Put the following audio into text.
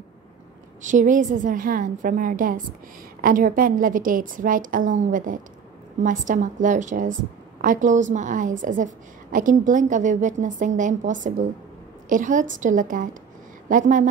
She raises her hand from her desk, and her pen levitates right along with it. My stomach lurches. I close my eyes as if I can blink away witnessing the impossible. It hurts to look at, like my